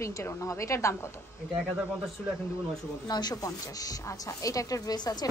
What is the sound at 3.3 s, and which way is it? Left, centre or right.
Speech, left.